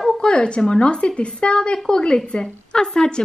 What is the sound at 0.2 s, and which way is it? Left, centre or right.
A woman's voice, left.